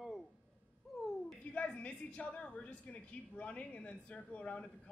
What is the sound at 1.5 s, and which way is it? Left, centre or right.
A woman's voice, left.